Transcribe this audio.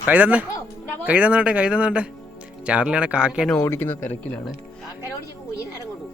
കൈ തന്നെ, കൈ തന്നോട്ടെ, കൈ തന്നോട്ടെ. ചാർലിയാണ് കാക്കേനെ ഓടിക്കുന്ന തിരക്കിലാണ്.